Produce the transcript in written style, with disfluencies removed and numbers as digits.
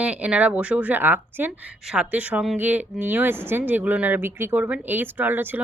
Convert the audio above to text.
এনারা বসে বসে আঁকছেন, সাথে সঙ্গে নিয়েও এসেছেন যেগুলো এনারা বিক্রি করবেন। এই স্টলটা ছিল।